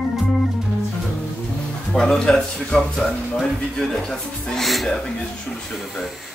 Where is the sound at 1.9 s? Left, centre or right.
Centre.